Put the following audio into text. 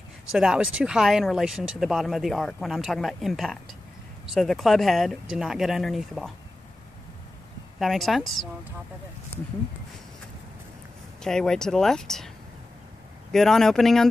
So that was too high in relation to the bottom of the arc when I'm talking about impact. So the club head did not get underneath the ball. That makes sense? More on top of it. Mm-hmm. Okay, weight to the left. Good on opening on